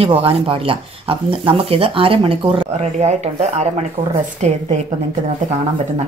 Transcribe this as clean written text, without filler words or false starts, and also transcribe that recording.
പോകാനും പാടില്ല. അപ്പം നമുക്കിത് അരമണിക്കൂർ റെഡിയായിട്ടുണ്ട്. അരമണിക്കൂർ റെസ്റ്റ് ചെയ്ത് ഇപ്പം നിങ്ങൾക്ക് ഇതിനകത്ത് കാണാൻ പറ്റും.